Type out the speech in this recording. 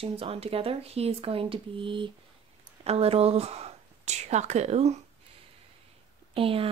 On together. He is going to be a little Choco, and